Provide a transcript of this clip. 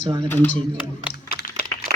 സ്വാഗതം ചെയ്തു.